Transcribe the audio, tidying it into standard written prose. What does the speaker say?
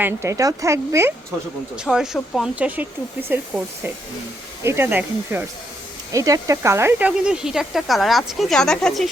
প্যান্টটা এটাও থাকবে 650। 650-এর টু পিসের কোট সেট। এটা দেখেন ভিউয়ার্স, এটা একটা কালার, এটাও কিন্তু হিট একটা কালার। আজকে যা দেখাচ্ছি।